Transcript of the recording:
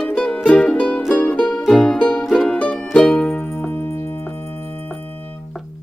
(no speech)